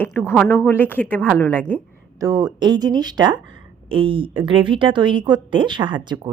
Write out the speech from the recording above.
একটু ঘন হলে খেতে ভালো লাগে। তো এই জিনিসটা এই গ্রেভিটা তৈরি করতে সাহায্য করবে।